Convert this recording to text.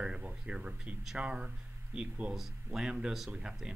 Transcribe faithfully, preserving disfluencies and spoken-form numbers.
Variable here, repeat char equals lambda, so we have to